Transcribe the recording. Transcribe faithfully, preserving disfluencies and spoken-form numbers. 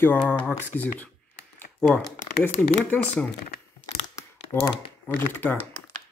Aqui, ó, ó que esquisito. Ó, prestem bem atenção. Ó, ó o jeito que tá.